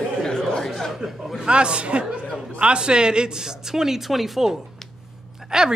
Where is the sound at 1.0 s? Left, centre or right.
Centre.